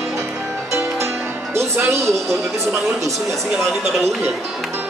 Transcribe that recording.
Un saludo, con permiso Manuel, sigue la linda melodía.